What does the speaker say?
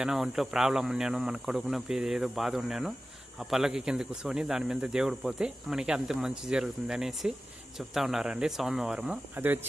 ఒంట్లో ప్రాబ్లం ఉన్నాను, మన కడుపు నొప్పి ఏదో బాధ ఉన్నాను, ఆ పల్లకి కింద కూర్చొని దాని మీద దేవుడు పోతే మనకి అంత మంచి జరుగుతుంది అనేసి చెప్తా ఉన్నారండి స్వామివారము. అది వచ్చి.